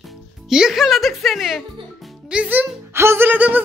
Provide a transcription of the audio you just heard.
Yakaladık seni. Bizim hazırladığımız